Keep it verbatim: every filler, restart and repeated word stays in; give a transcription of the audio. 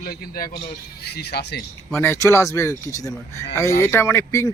কিন্তু এখনো শীষ আসেনি। মানে চলে আসবে কিছুদিন পর। আর এটা মানে পিঙ্ক।